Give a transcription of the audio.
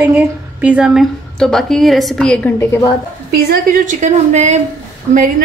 Pizza में। तो बाकी की रेसिपी 1 घंटे के बाद। पिज़्ज़ा की जो चिकन हमने मैरिनेट।